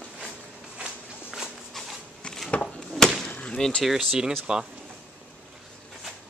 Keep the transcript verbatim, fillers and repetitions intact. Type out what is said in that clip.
The interior seating is cloth.